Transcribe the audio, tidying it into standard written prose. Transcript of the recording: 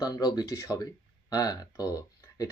সন্তানরাও British হবে। হ্যাঁ, তো।